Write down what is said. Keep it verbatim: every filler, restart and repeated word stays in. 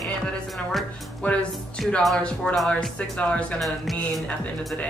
And that isn't gonna work, what is two dollars, four dollars, six dollars gonna mean at the end of the day?